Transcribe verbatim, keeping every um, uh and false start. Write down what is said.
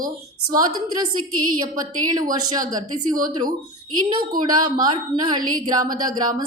ಸ್ವಾತಂತ್ರ್ಯ ಸಿಕ್ಕಿ ಎಪ್ಪತ್ತೇಳು ವರ್ಷ ಗತಿಸಿ ಹೋದರೂ ಇನ್ನೂ ಕೂಡ ಮಾರ್ಪನಹಳ್ಳಿ ಗ್ರಾಮದ ಗ್ರಾಮ.